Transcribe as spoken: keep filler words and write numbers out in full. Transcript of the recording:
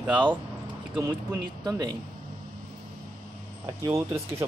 Legal, fica muito bonito também. Aqui outras que eu já